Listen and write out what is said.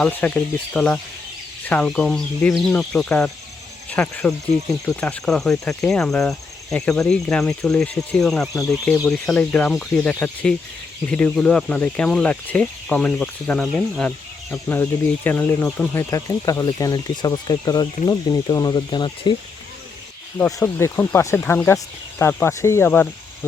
লাল শাকের বীজতলা, শালগম, বিভিন্ন প্রকার শাকসবজি কিন্তু চাষ করা হয়ে থাকে। আমরা একেবারেই গ্রামে চলে এসেছি এবং আপনাদেরকে বরিশালের গ্রাম ঘুরিয়ে দেখাচ্ছি। ভিডিওগুলো আপনাদের কেমন লাগছে কমেন্ট বক্সে জানাবেন। আর আপনারা যদি এই চ্যানেলে নতুন হয়ে থাকেন তাহলে চ্যানেলটি সাবস্ক্রাইব করার জন্য বিনীত অনুরোধ জানাচ্ছি। দর্শক দেখুন, পাশে ধান গাছ, তার পাশেই আবার।